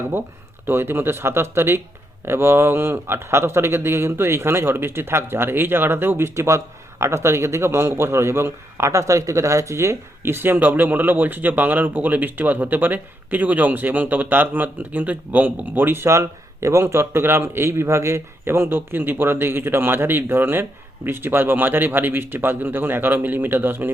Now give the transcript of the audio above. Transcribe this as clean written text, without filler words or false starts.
রাখবো। তো ইতিমধ্যে 27 তারিখ এবং 27 তারিখের দিকে কিন্তু এইখানে ঝড় বৃষ্টি থাকছে। আর এই জায়গাটাতেও বৃষ্টিপাত 28 তারিখের দিকে বঙ্গোপসাগর এবং 28 তারিখ থেকে দেখা যাচ্ছে যে ECMW মডেলও বলছে যে বাংলার উপকূলে বৃষ্টিপাত হতে পারে কিছু কিছু অংশে, এবং তবে তার কিন্তু বরিশাল এবং চট্টগ্রাম এই বিভাগে এবং দক্ষিণ ত্রিপুরার দিকে কিছুটা মাঝারি ধরনের বৃষ্টিপাত বা মাঝারি ভারী বৃষ্টিপাত কিন্তু দেখুন 11 মিলিমিটার 10 মিলিমিটার।